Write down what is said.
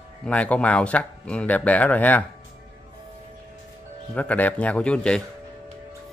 Nay có màu sắc đẹp đẽ rồi ha. Rất là đẹp nha cô chú anh chị.